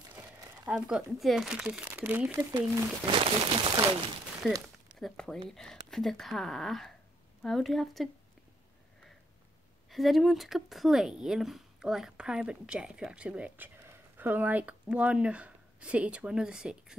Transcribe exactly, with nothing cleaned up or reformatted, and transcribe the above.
I've got this, which is three for thing and two for the plane. For the, for the plane, for the car. Why would you have to? Has anyone took a plane or like a private jet if you're actually rich from like one city to another city?